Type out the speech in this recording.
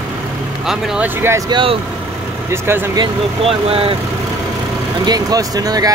I'm gonna let you guys go just because I'm getting to a point where I'm getting close to another guy.